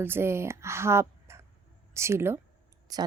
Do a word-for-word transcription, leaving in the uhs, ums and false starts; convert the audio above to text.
যে হাফ ছিল।